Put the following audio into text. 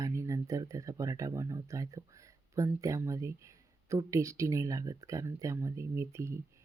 आणि नंतर त्याचा पराठा बनवता येतो, पण त्यामध्ये तो टेस्टी नाही लागत, कारण त्यामध्ये मेथी.